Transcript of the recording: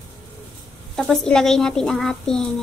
Tapos ilagay natin ang ating